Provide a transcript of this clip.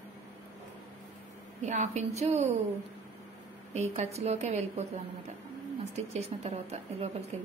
ఈ half inch ఈ ఖర్చులోకే వెళ్ళిపోతుంది అనమాట. స్టిచ్ చేసిన తర్వాత లోపలికి.